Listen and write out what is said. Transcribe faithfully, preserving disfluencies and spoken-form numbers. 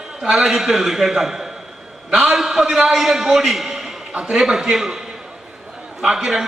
തല ചുറ്റരുത് കേട്ടാൽ. നാൽപ്പതിനായിരം കോടി അത്രേ പറ്റിയുള്ളൂ. ബാക്കി രണ്ട്.